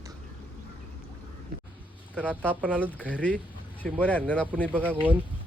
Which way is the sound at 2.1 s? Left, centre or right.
Centre.